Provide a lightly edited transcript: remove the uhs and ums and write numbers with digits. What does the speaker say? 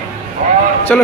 चलो।